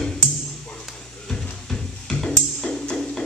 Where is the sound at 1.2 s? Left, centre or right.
Centre.